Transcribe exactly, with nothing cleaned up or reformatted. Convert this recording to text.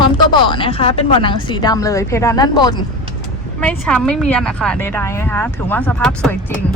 ร้อมตัวเบาะนะคะ เป็นเบาะหนังสีดำเลย เพดานด้านบน ไม่ช้ำไม่มียันอักขระใดๆนะคะ ถือว่าสภาพสวยจริง